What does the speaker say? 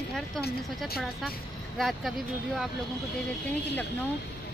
घर, तो हमने सोचा थोड़ा सा रात का भी वीडियो आप लोगों को दे देते हैं कि लखनऊ।